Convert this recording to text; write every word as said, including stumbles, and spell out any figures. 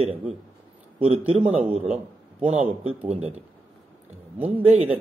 நள்ளிரவு ஒரு திருமண ஊர்வலம் பூனாவுக்குள் புகுந்தது. முன்பே இதற்கு.